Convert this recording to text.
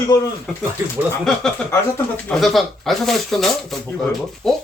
이거는 몰랐어. 알사탕 같은 거. 알사탕 시켰나? 잠깐 볼까요, 한번? 어?